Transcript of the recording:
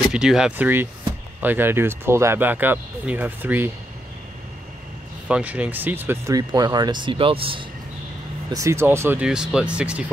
If you do have three, all you gotta do is pull that back up and you have three functioning seats with 3-point harness seat belts. The seats also do split 60-40.